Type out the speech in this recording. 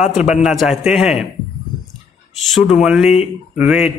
पात्र बनना चाहते हैं, should only wait.